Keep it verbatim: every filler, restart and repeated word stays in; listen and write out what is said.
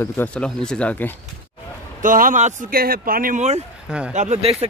चलो नीचे जाके। तो हम आ चुके हैं पानी मोड़, तो आप लोग देख सकते।